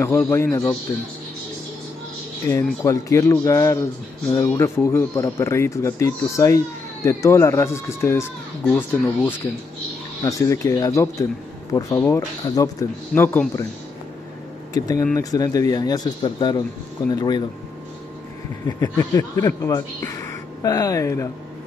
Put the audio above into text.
Mejor vayan y adopten. En cualquier lugar, en algún refugio para perritos, gatitos, hay de todas las razas que ustedes gusten o busquen. Así de que adopten, por favor, adopten, no compren. Que tengan un excelente día. Ya se despertaron con el ruido. Miren nomás. Ay, no.